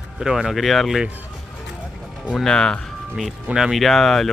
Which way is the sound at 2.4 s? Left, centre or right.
Centre.